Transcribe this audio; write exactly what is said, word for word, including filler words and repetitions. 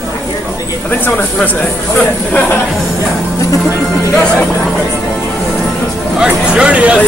I think someone has to press A. Our journey has